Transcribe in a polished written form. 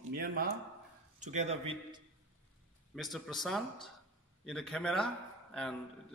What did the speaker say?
Myanmar, together with Mr. Prasant in the camera, and